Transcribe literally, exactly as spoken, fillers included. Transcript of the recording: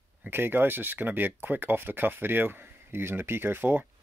Okay guys, this is going to be a quick off-the-cuff video using the Pico four.